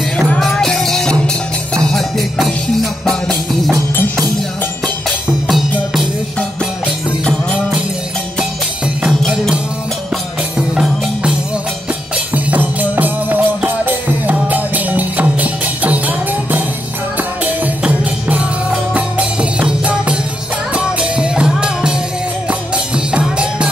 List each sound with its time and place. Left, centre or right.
0.4 s music: centre
9.2 s music: centre
12.4 s music: right
18.9 s music: centre
23.1 s music: centre